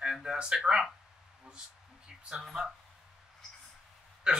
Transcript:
And stick around. We'll keep sending them out. There's